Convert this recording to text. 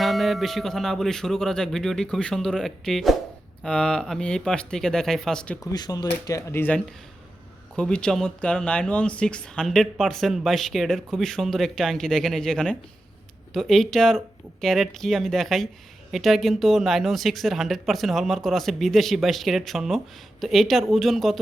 এখানে বেশি কথা না বলে শুরু করা যাক ভিডিওটি। খুবই সুন্দর একটি, আমি এই পাশ থেকে দেখাই ফার্স্টে, খুবই সুন্দর একটা ডিজাইন, খুবই চমৎকার, 916 100% 22 ক্যারেটের খুবই সুন্দর একটা আংটি দেখেন এই যে এখানে। তো এইটার ক্যারেট কি আমি দেখাই, এটা কিন্তু 916-এর 100% হলমার্ক করা আছে, বিদেশি 22 ক্যারেট স্বর্ণ। তো এইটার ওজন কত?